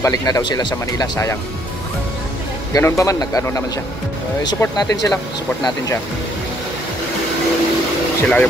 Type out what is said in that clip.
Balik na daw sila sa Manila, sayang. Ganun pa man, nag-ano naman siya. Support natin sila, support natin siya. Sila yung